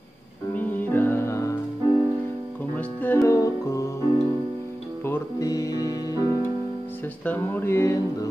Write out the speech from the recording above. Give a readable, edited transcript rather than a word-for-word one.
Mira cómo este loco por ti se está muriendo.